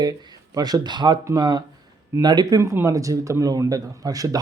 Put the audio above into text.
పరిశుద్ధాత్మ నడిపింపు మన జీవితంలో ఉండదు. పరిశుద్ధ.